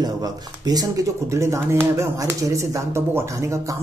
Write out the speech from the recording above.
लगभग। बेसन के जो खुदड़े दाने हैं वह हमारे चेहरे से दाग धब्बों को हटाने का काम।